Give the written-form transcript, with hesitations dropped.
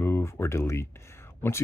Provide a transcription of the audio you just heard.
Move or delete. Once you